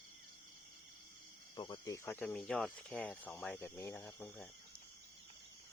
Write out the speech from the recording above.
ปกติเขาจะมียอดแค่2ใบแบบนี้นะครับเพื่อนๆ